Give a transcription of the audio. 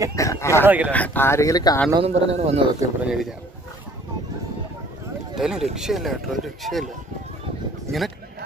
ആരെങ്കിലും കാണണമെന്നും പറഞ്ഞാണ് വന്നത്. സത്യം പറഞ്ഞു കഴിഞ്ഞാൽ എന്തായാലും രക്ഷയില്ല കേട്ടോ, രക്ഷയില്ല ഇങ്ങനെ.